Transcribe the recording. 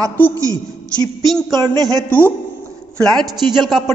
धातु की चिपिंग करने हेतु फ्लैट चीजल का।